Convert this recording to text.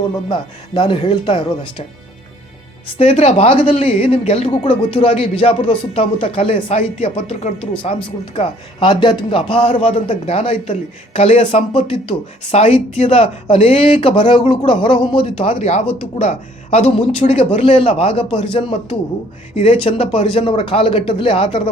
ಅನ್ನೋದನ್ನ ನಾನು ಹೇಳ್ತಾ ಇರೋದಷ್ಟೇ. ಸ್ನೇಹಿತರೆ, ಆ ಭಾಗದಲ್ಲಿ ನಿಮ್ಗೆಲ್ರಿಗೂ ಕೂಡ ಗೊತ್ತಿರೋ ಹಾಗೆ ಬಿಜಾಪುರದ ಸುತ್ತಮುತ್ತ ಕಲೆ, ಸಾಹಿತ್ಯ, ಪತ್ರಕರ್ತರು, ಸಾಂಸ್ಕೃತಿಕ, ಆಧ್ಯಾತ್ಮಿಕ ಅಪಾರವಾದಂಥ ಜ್ಞಾನ ಇತ್ತಲ್ಲಿ, ಕಲೆಯ ಸಂಪತ್ತಿತ್ತು, ಸಾಹಿತ್ಯದ ಅನೇಕ ಬರಹಗಳು ಕೂಡ ಹೊರಹೊಮ್ಮೋದಿತ್ತು. ಆದರೆ ಯಾವತ್ತೂ ಕೂಡ ಅದು ಮುಂಚೂಣಿಗೆ ಬರಲೇ ಇಲ್ಲ. ವಾಗಪ್ಪ ಹರಿಜನ್ ಮತ್ತು ಇದೇ ಚಂದಪ್ಪ ಹರಿಜನ್ ಅವರ ಕಾಲಘಟ್ಟದಲ್ಲಿ ಆ ಥರದ.